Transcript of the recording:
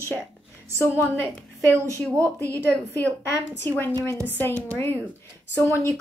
Someone that fills you up, that you don't feel empty when you're in the same room. Someone you